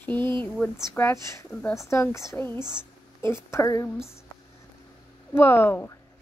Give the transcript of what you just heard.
She would scratch the skunk's face if Perbs. Whoa.